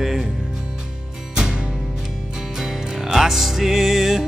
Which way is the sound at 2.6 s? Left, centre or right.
Centre.